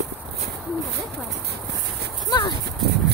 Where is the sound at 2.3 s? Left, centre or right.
Left.